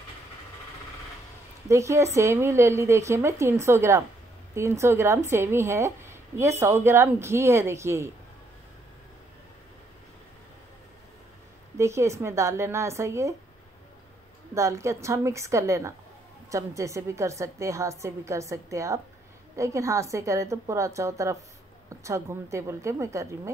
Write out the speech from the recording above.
देखिए सेवी ले ली, देखिए मैं 300 ग्राम सेवी है, ये 100 ग्राम घी है। देखिए इसमें डाल लेना ऐसा, ये डाल के अच्छा मिक्स कर लेना। चमचे से भी कर सकते हैं, हाथ से भी कर सकते हैं आप, लेकिन हाथ से करें तो पूरा चारों तरफ अच्छा घूमते बोल के मैं कर रही। मैं।